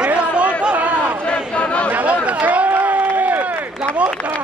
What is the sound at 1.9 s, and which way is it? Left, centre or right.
Run, right.